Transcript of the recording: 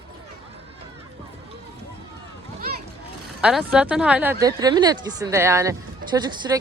Aras zaten hala depremin etkisinde yani. Çocuk sürekli.